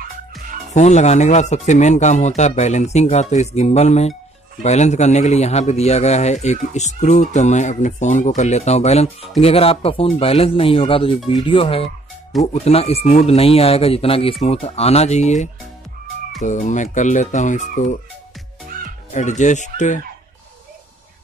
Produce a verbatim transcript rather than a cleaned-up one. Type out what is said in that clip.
Phone लगाने के बाद सबसे मेन काम होता है बैलेंसिंग का। तो इस गिम्बल में बैलेंस करने के लिए यहाँ पे दिया गया है एक स्क्रू। तो मैं अपने फ़ोन को कर लेता हूँ बैलेंस, क्योंकि अगर आपका फ़ोन बैलेंस नहीं होगा तो जो वीडियो है वो उतना स्मूथ नहीं आएगा जितना कि स्मूथ आना चाहिए। तो मैं कर लेता हूँ इसको एडजस्ट।